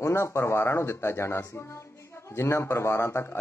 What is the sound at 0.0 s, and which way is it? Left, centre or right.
Speech, left.